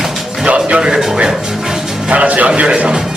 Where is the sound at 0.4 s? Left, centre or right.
Right.